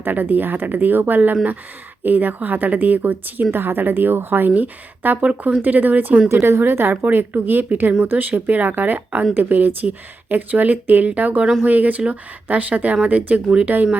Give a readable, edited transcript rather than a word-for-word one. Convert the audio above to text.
হাতাটা দিয়েও পারলাম না। এই দেখো হাতাটা দিয়ে করছি, কিন্তু হাতাটা দিয়েও হয়নি। তারপর খুন্তিটা ধরেছি, খুন্তিটা ধরে তারপর একটু গিয়ে পিঠের মতো শেপের আকারে আনতে পেরেছি। অ্যাকচুয়ালি তেলটাও গরম হয়ে গেছিলো, তার সাথে আমাদের যে গুঁড়িটা এই।